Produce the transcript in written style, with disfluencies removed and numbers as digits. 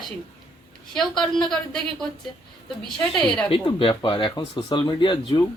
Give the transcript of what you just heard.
আসেনি, সেও কারোর না কারোর দেখে করছে। তো বিষয়টা এরকম। এই তো ব্যাপার, এখন সোশ্যাল মিডিয়ার যুগ।